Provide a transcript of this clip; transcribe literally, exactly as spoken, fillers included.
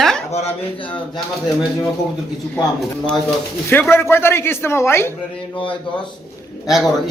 আবার আমি জামাতে মেজমা কবুতর কিছু কম নয় দশ। ফেব্রুয়ারি কয় তারিখ ইজতেমা ভাই? ফেব্রুয়ারি নয় দশ এগারো।